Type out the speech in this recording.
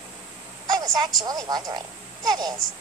I was actually wondering. That is,